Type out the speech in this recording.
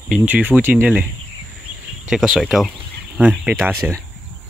民居附近这里，这个水沟，被打死了。